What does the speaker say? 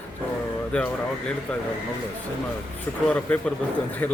So ಅದೇ ಅವ್ರು ಆವಾಗಲೇ ಹೇಳ್ತಾ ಇದ್ರು, ಅವ್ರ ಮಗಳು, ಸಿನಿಮಾ ಶುಕ್ರವಾರ ಪೇಪರ್ ಬಂತು ಅಂದರೆ.